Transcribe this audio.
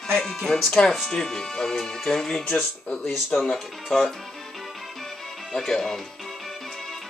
You can't. It's kind of stupid. I mean, couldn't you just at least done like a cut? Like a.